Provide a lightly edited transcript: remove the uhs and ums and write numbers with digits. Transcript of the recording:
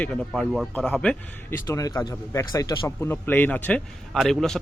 এখানে pearl work করা হবে, স্টোনের কাজ হবে। ব্যাক সাইডটা সম্পূর্ণ প্লেন আছে। আর এগুলোর সাথে।